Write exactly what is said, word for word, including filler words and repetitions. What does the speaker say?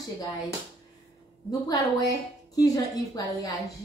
Guys, nou pral wè ki jan Yves pral reyaji.